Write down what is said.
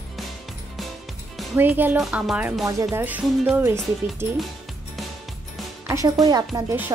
হয়ে গেল আমার মজাদার সুন্দর রেসিপিটি। আশা করি আপনাদের।